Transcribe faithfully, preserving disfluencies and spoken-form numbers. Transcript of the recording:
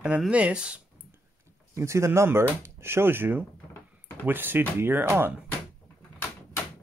And then this, you can see the number shows you which C D you're on.